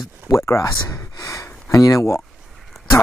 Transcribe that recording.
Wet grass. And you know what?